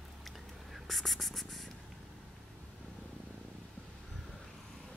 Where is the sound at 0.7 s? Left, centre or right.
Centre.